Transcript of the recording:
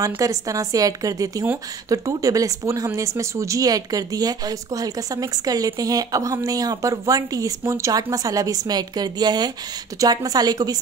कर इस तरह से ऐड कर देती हूँ। तो 2 टेबल स्पून हमने इसमें सूजी ऐड कर दी है और इसको हल्का सा मिक्स कर लेते हैं। अब हमने यहाँ पर 1 टीस्पून चाट मसाला भी इसमें ऐड कर दिया है। तो चाट मसाले को भी।